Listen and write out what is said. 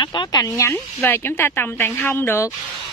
Nó có cành nhánh về chúng ta trồng tàn thông được.